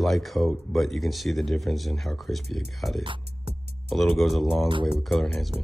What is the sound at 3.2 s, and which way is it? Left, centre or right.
Music, right.